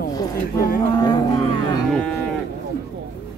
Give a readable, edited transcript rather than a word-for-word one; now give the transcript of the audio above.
10 million yo'q.